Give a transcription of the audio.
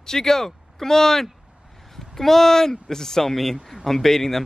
Chico, come on. Come on. This is so mean. I'm baiting them.